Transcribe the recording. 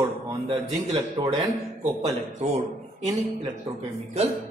On the zinc electrode and copper electrode in electrochemical.